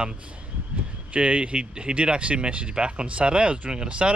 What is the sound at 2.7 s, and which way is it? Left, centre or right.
Speech, right.